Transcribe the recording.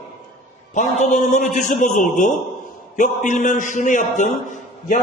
Pantolonumun ütüsü bozuldu. Yok bilmem şunu yaptım. Ya.